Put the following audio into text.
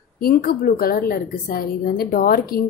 இங்கு ப்ளூ கலரில் இருக்குது சாரி. இது வந்து டார்க் இங்க்.